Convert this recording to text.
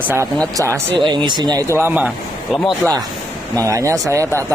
Saat ngecas ngisinya itu lama, lemot lah. Makanya saya tak.